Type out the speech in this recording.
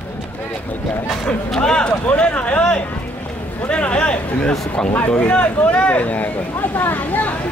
Cố lên Hải ơi. Cố lên Hải ơi. Quảng của tôi về nhà rồi.